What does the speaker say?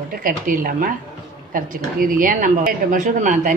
போட்டு கட்டி இல்லாமல் கரைச்சிக்கணும். இது ஏன் நம்ம மஷ்ரூம் நான் தண்ணி.